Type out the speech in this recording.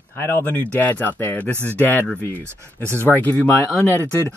Hi to all the new dads out there. This is Dad Reviews. This is where I give you my unedited,